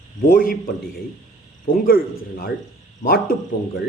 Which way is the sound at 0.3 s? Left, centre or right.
Left.